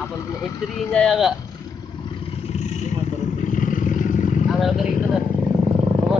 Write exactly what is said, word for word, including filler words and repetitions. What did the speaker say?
Apa punya istrinya ya enggak? Amel kering itu tuh.